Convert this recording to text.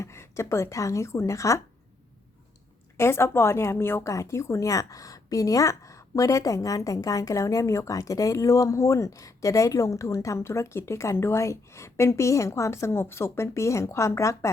จะเปิดทางให้คุณนะคะ Ace of Wands เนี่ยมีโอกาสที่คุณเนี่ยปีนี้เมื่อได้แต่งงานแต่งการกันแล้วเนี่ยมีโอกาสจะได้ร่วมหุ้น จะได้ลงทุนทำธุรกิจด้วยกันด้วย เป็นปีแห่งความสงบสุข เป็นปีแห่งความรักแบบ